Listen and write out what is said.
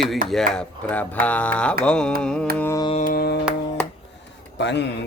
దివ్య ప్రభావం.